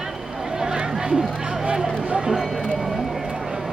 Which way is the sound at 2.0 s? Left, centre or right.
Right.